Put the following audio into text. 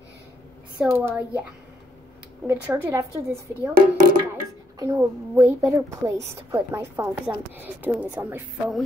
So, yeah. I'm going to charge it after this video. Guys, I know a way better place to put my phone because I'm doing this on my phone.